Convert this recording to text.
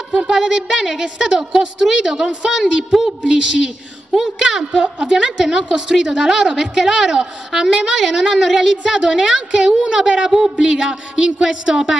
Badate bene che è stato costruito con fondi pubblici, un campo ovviamente non costruito da loro, perché loro a memoria non hanno realizzato neanche un'opera pubblica in questo paese.